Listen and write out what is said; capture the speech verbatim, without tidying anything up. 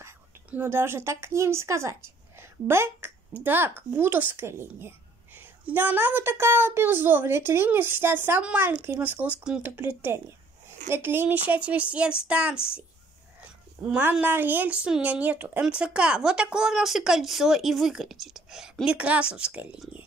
Вот. Но даже так не сказать. Б, так, Бутовская линия. Да она вот такая вот бирюзовая. Эта линия считается самой маленькой в московском метрополитене. Эта линия вмещает в себе семь станций. Монорельса у меня нету. эм цэ ка. Вот такое у нас и кольцо и выглядит. Некрасовская линия.